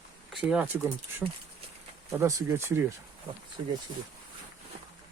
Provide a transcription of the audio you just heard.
Şeyi açık unutmuşum. O da su geçiriyor. Bak su geçiriyor.